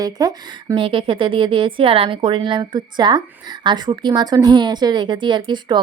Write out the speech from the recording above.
রেখে মেয়েকে খেতে দিয়ে দিয়েছি। আর আমি করে নিলাম একটু চা, আর শুটকি মাছও নিয়ে এসে রেখেছি আর কি স্টক।